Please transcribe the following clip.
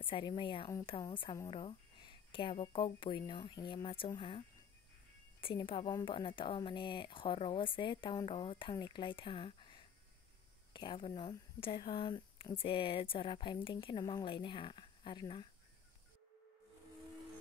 Chari mai ya ong thanng ou samung rao. Khe abo kaugboino hing ye ma choung ha. Chini pho abo bo no taoh wo mane hor rao wo se town rao wo thanng ni klái thanng ha. Khe abo no jai pho je jora phai mdei khe no manglai nai ha arna.